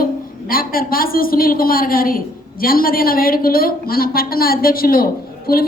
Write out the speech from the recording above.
Doctor pass Sunil Kumar గారి జన్మదిన వేడుకలు మన పట్టణ అధ్యక్షులు పులిమి.